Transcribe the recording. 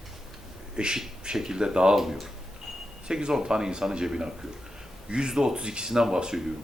Eşit şekilde dağılmıyor. 8-10 tane insanın cebine akıyor. %32'sinden bahsediyorum.